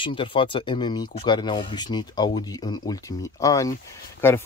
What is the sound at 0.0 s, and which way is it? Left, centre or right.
Speech, centre.